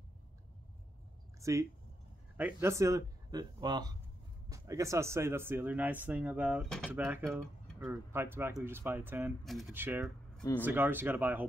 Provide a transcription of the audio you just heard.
See, that's the other, well, I guess I'll say that's the other nice thing about tobacco or pipe tobacco. You just buy a tin and you can share. Cigars, you got to buy a whole